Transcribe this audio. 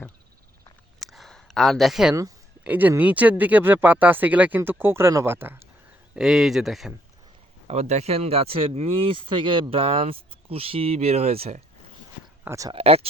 আর দেখেন এই যে নিচের দিকে যে পাতা আছে এগুলা কিন্তু কোঁকড়ানো পাতা, এই যে দেখেন। আবার দেখেন গাছের নিচ থেকে ব্রাঞ্চ কুশি বের হয়েছে। আচ্ছা, এক।